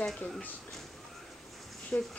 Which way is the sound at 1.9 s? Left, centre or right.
Left.